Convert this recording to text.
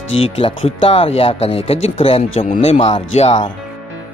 Ki la khluitar ïa kane ka jingkren jong u Neymar Jr.